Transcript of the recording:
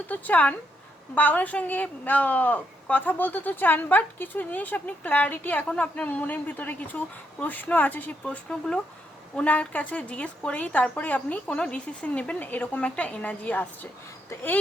তো চান বা ওনার সঙ্গে কথা বলতে তো চান, বাট কিছু জিনিস আপনি ক্ল্যারিটি, এখনও আপনার মনের ভিতরে কিছু প্রশ্ন আছে, সেই প্রশ্নগুলো ওনার কাছে জিজ্ঞেস করেই তারপরে আপনি কোনো ডিসিশন নেবেন, এরকম একটা এনার্জি আসছে। তো এই।